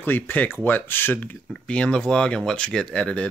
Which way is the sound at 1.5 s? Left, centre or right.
Centre.